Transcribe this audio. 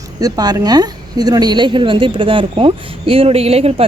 இது பாருங்கள், இதனுடைய இலைகள் வந்து இப்படி தான் இருக்கும். இதனுடைய இலைகள்.